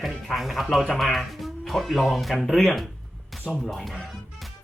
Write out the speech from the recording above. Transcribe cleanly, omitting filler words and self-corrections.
กันอีกครั้งนะครับ เราจะมาทดลองกันเรื่องส้มลอยน้ำ